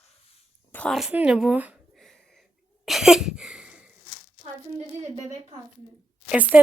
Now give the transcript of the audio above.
Parfüm ne bu? Parfüm dedi de bebek parfümü. Este.